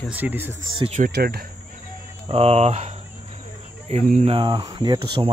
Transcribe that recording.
You can see this is situated in near to Soma.